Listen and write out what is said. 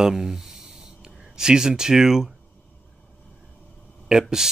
Season 2, episode.